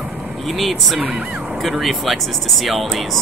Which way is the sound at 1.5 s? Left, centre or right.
Centre.